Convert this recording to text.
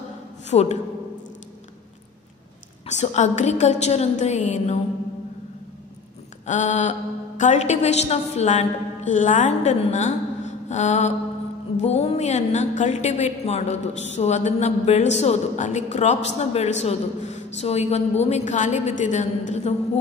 Food. So agriculture ಅಂದರೆ ಏನು? Cultivation of land, ಲ್ಯಾಂಡನ್ನು, ಭೂಮಿಯನ್ನು ಕಲ್ಟಿವೇಟ್ ಮಾಡೋದು. ಸೊ ಅದನ್ನು ಬೆಳೆಸೋದು, ಅಲ್ಲಿ ಕ್ರಾಪ್ಸ್ನ ಬೆಳೆಸೋದು. ಸೊ ಈಗ ಒಂದು ಭೂಮಿ ಖಾಲಿ ಬಿದ್ದಿದೆ ಅಂದರೆ.